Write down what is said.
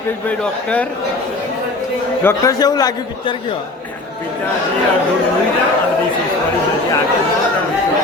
ભાઈ doctor, doctor, કેવું લાગ્યું પિક્ચર કયો? પિક્ચર અડધું જોયું છે, અડધી શેષવાળી છે આગળ.